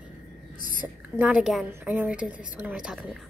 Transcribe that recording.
So, not again. I never did this. What am I talking about?